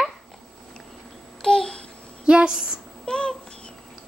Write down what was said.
Yes.